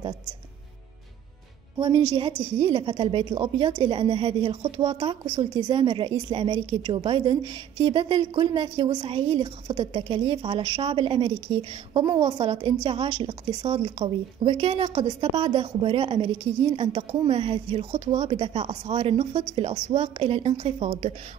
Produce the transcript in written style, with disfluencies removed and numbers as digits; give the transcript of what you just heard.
ومن جهته لفت البيت الأبيض إلى أن هذه الخطوة تعكس التزام الرئيس الأمريكي جو بايدن في بذل كل ما في وسعه لخفض التكاليف على الشعب الأمريكي ومواصلة انتعاش الاقتصاد القوي. وكان قد استبعد خبراء أمريكيين أن تقوم هذه الخطوة بدفع أسعار النفط في الأسواق إلى الانخفاض.